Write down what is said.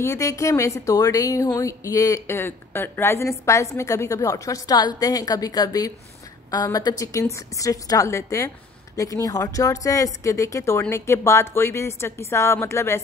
ये देखिए मैं इसे तोड़ रही हूँ। ये राइजन स्पाइस में कभी कभी हॉट शॉट्स डालते हैं, कभी कभी मतलब चिकन स्ट्रिप्स डाल देते हैं, लेकिन ये हॉट शॉट्स है। इसके देखिए तोड़ने के बाद कोई भी इस सा मतलब।